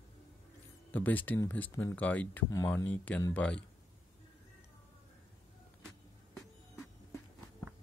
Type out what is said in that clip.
The best investment guide money can buy.